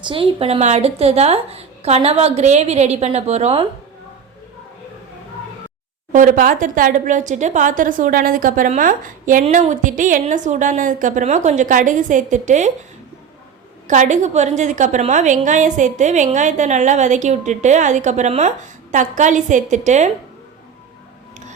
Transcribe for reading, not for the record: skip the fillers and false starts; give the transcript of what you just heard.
இப்போ நம்ம அடுத்ததாக கனவா கிரேவி ரெடி பண்ண போகிறோம். ஒரு பாத்திரத்தை அடுப்பில் வச்சுட்டு பாத்திரம் சூடானதுக்கப்புறமா எண்ணெய் ஊற்றிட்டு, எண்ணெய் சூடானதுக்கப்புறமா கொஞ்சம் கடுகு சேர்த்துட்டு, கடுகு பொரிஞ்சதுக்கப்புறமா வெங்காயம் சேர்த்து வெங்காயத்தை நல்லா வதக்கி விட்டுட்டு அதுக்கப்புறமா தக்காளி சேர்த்துட்டு.